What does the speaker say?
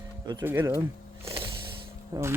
이쪽에는.